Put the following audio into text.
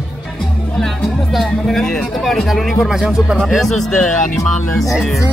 Hola, ¿cómo está? ¿Me regala un minuto para brindarle una información súper rápida? Eso es de animales. Sí.